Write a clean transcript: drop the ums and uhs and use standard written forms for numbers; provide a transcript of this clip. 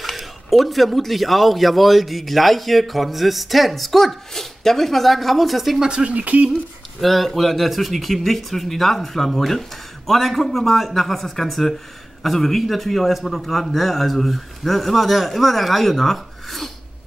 Und vermutlich auch, jawohl, die gleiche Konsistenz. Gut, dann würde ich mal sagen, haben wir uns das Ding mal zwischen die Kiemen, oder ne, zwischen die Kiemen nicht, zwischen die Nasenschleimhäute. Und dann gucken wir mal nach, was das Ganze... Also wir riechen natürlich auch erstmal noch dran, ne? Also, ne, immer der Reihe nach.